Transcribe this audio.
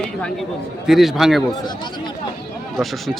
30 ভাঙে বলছে। দর্শক শুনছি।